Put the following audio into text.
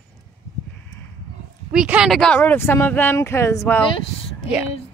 We kind of got rid of some of them because, well, yeah.